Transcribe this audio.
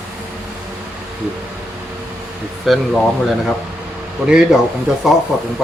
ขีดเส้นล้อมมาเลยนะครับ ตัวนี้เดี๋ยวผมจะซ้อสดลงไป